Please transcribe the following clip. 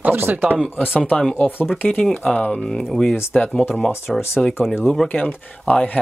After some time of lubricating with that Motormaster silicone lubricant, I